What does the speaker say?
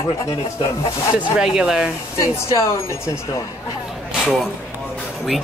Then it's done. Just regular. It's in stone. It's in stone. So we